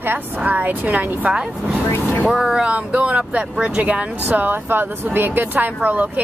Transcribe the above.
Pass I-295. We're going up that bridge again, so I thought this would be a good time for a location.